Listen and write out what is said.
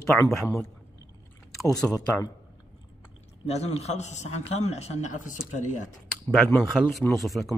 طعم أبو حمود، اوصف الطعم. لازم نخلص الصحن كامل عشان نعرف السكريات. بعد ما نخلص بنوصف لكم.